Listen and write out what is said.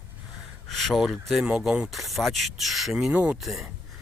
Shorty mogą trwać 3 minuty.